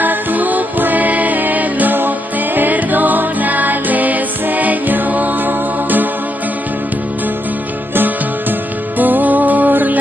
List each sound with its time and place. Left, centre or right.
0.0 s music: right
7.9 s music: right